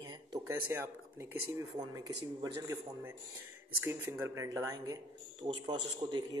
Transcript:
है तो कैसे आप अपने किसी भी फ़ोन में, किसी भी वर्जन के फ़ोन में स्क्रीन फिंगरप्रिंट लगाएंगे, तो उस प्रोसेस को देखिए।